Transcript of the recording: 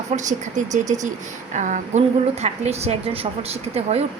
সফল শিক্ষার্থীর যে যে গুণগুলো থাকলে সে একজন সফল শিক্ষার্থী হয়ে উঠতে।